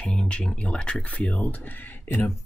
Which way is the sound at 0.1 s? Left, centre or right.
Centre.